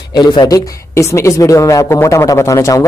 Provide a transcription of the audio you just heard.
Aliphatic. इसमें इस video में मैं आपको मोटा मोटा बताना चाहूंगा।